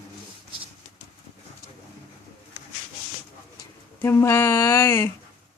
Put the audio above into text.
ทำไม